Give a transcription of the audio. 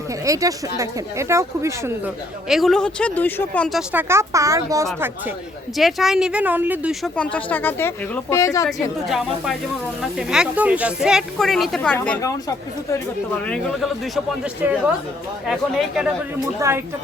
এইটা দেখেন, এটাও খুবই সুন্দর। এগুলো হচ্ছে 250 টাকা পার গজ থাকছে। যেটাই নেবেন অনলি 250 টাকাতে এগুলো প্রত্যেকটা পেয়ে যাচ্ছেন। কিন্তু জামা, পায়জামা, ওড়না, সেমি একদম সেট করে নিতে পারবেন। গাউন সবকিছু তৈরি করতে পারবেন। এগুলো গেল 250 টাকা গজ। এখন এই ক্যাটাগরির মধ্যে আরেকটা।